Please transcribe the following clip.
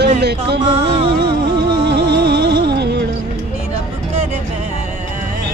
मैं कमाना। नी रब करे मैं।